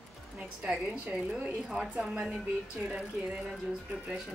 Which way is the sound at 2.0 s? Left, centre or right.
Right.